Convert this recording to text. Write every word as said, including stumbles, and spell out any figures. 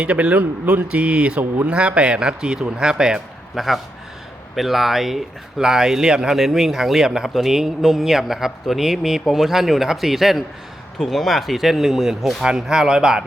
นี้จะเป็นรุ่นรุ่น จี ศูนย์ ห้า แปด นะครับ จี ศูนย์ ห้า แปด นะครับ เป็นลายลายเรียบนะครับ เน้นวิ่งทางเรียบนะครับ ตัวนี้นุ่มเงียบนะครับ ตัวนี้มีโปรโมชั่นอยู่นะครับ สี่ เส้นถูกมากๆ สี่ เส้น หมื่นหกพันห้าร้อย บาท